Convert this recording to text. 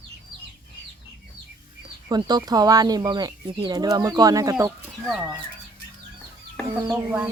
ฝนตกทอว่านนี่บ่แม่อยู่พี่นะหรือว่าเมื่อก่อนนั่นก็ตก บ่ มันก็ตกวัน